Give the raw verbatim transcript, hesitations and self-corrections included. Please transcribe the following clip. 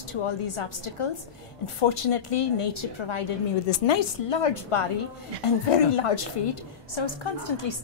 To all these obstacles. And fortunately, nature provided me with this nice large body and very large feet. So I was constantly